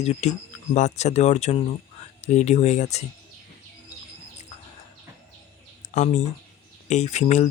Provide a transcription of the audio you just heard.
দুটি বাচ্চা দেওয়ার জন্য রেডি হয়ে গেছে। আমি এই ফিমেল।